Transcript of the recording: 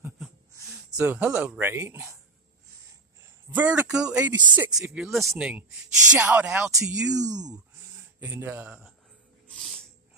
So hello, rain. Vertigo 86, if you're listening, shout out to you. And